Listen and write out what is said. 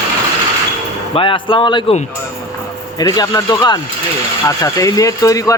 ভাই আসসালামু আলাইকুম, এটা কি আপনার দোকান? আচ্ছা আচ্ছা, এই নেট তৈরি করে।